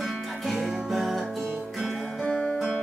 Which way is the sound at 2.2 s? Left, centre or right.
Centre.